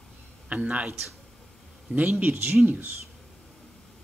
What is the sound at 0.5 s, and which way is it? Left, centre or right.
A man's voice, right.